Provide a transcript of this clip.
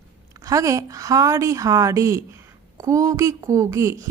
ಹಾಗೆ ಹಾಡಿ ಹಾಡಿ, ಕೂಗಿ ಕೂಗಿ.